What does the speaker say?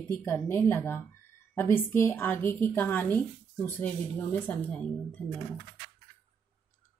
करने लगा। अब इसके आगे की कहानी दूसरे वीडियो में समझाएंगे। धन्यवाद।